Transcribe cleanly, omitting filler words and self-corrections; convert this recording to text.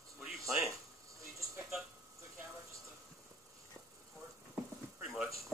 What are you playing? So you just picked up the camera just to record? Pretty much.